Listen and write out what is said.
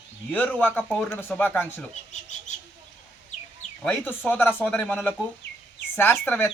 ఏరువాక పౌర్ణమి శుభాకాంక్షలు. రైతు సోదర సోదరి మనులకు, శాస్త్రవేత్త.